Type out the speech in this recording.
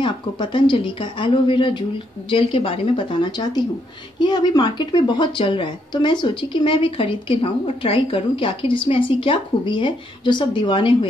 आपको पतंजलि का aloe vera gel के बारे में बताना चाहती हूँ। ये अभी मार्केट में बहुत चल रहा है, तो मैं सोची कि मैं भी खरीद के लाऊं और ट्राई करूं कि आखिर इसमें ऐसी क्या खूबी है जो सब दीवाने हुए।